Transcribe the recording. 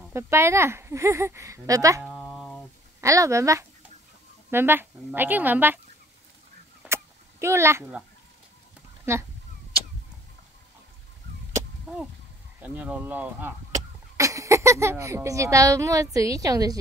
Bye bye nè. Bye bye. Alo, bye bye. Bye bye. Ai cái bye bye. Chú là. Nè. Cái như lo lo à. Chị tao mua xử trong thì.